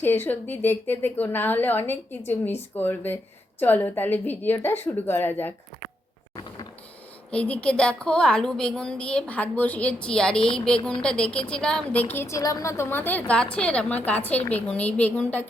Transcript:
শেষ অবধি দেখতে থেকো, না হলে অনেক কিছু মিস করবে। চলো তাহলে ভিডিওটা শুরু করা যাক। এইদিকে দেখো আলু বেগুন দিয়ে ভাত বসিয়েছি। আর এই বেগুনটা দেখিয়েছিলাম না তোমাদের, গাছের, আমার গাছের বেগুন। এই বেগুনটাকে